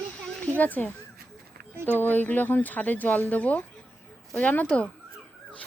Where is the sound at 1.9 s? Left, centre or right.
Left.